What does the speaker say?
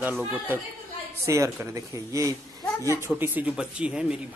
लोगों तक शेयर करें। देखिए ये छोटी सी जो बच्ची है मेरी।